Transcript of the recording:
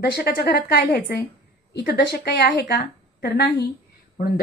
दशकाच्या घरात काय लिहायचंय? इथं दशक काही आहे का? तर नाही. म्हणून.